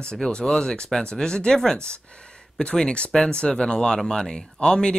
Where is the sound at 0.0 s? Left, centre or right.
Left.